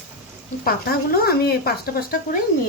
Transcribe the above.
পাতাগুলো আমি পাঁচটা পাঁচটা করে নিয়ে।